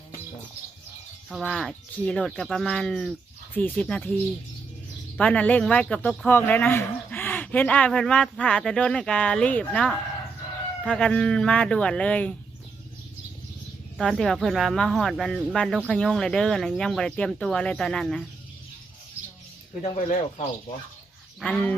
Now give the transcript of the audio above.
เพราะว่าขี่รถก็ประมาณ40 นาที ปานนั้นเร่งไว้เกือบตกคลองเลยนะ เห็นอ้ายเพิ่นว่าถ่าแต่โดนก็รีบเนาะ พากันมาด่วนเลย ตอนที่ว่าเพิ่นว่ามาฮอดบ้านดงขะยงเลยเด้อนะยังบ่ได้เตรียมตัวเลยตอนนั้นนะ คือยังไปแล้วเข้าบ่ อัน